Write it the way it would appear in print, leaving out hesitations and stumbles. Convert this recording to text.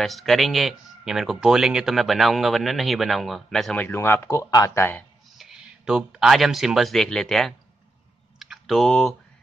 करेंगे या मेरे को बोलेंगे तो मैं बनाऊंगा, वरना नहीं बनाऊंगा, मैं समझ लूँगा आपको आता है। तो आज हम सिंबल्स देख लेते हैं। तो।